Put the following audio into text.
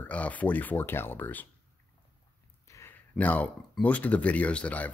44 calibers. Now, most of the videos that I've